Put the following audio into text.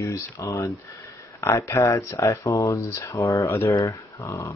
Use on iPads, iPhones, or other